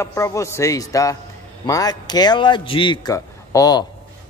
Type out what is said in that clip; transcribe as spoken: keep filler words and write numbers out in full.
Pra vocês, tá? Mas aquela dica, ó.